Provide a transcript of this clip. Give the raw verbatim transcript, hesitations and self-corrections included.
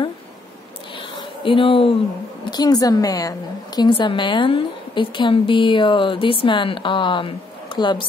You know, king's a man. King's a man. It can be uh, this man um, clubs.